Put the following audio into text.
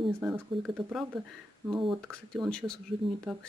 Не знаю, насколько это правда, но вот, кстати, он сейчас уже не так.